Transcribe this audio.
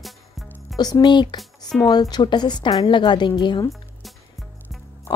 उसमें एक स्मॉल छोटा सा स्टैंड लगा देंगे हम।